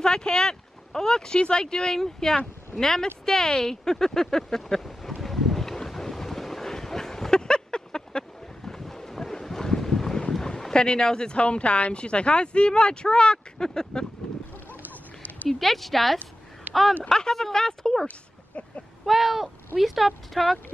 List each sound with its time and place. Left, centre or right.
0.0 s speech: centre
3.3 s a sound: centre
10.3 s speech: centre
15.4 s speech: centre
19.0 s speech: centre